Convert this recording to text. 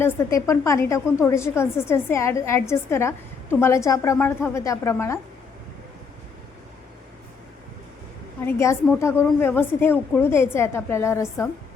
असतं ते पण पाणी टाकून थोडीशी कन्सिस्टन्सी ॲडजस्ट करा, तुम्हाला ज्या प्रमाणात हवं त्या प्रमाणात. आणि गॅस मोठा करून व्यवस्थित हे उकळू द्यायचं आहे आता आपल्याला रसम.